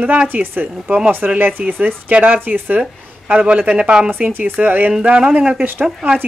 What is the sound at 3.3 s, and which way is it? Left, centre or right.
Speech, right.